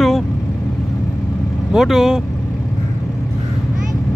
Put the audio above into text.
मोटू।